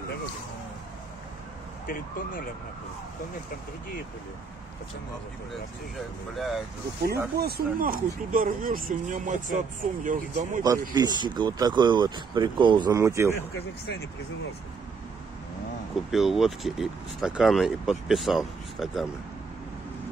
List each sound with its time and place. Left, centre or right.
1.9 s speech: left
6.3 s speech: centre
7.3 s speech: right
10.9 s speech: centre
16.1 s speech: centre